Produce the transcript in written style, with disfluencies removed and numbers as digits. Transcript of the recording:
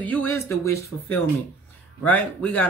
You is the wish fulfillment, right? We got